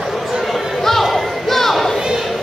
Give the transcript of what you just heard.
Go! Go!